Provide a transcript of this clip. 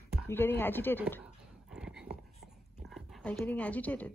You getting agitated? Are you getting agitated?